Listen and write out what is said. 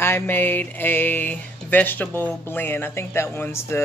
I made a vegetable blend. I think that one's the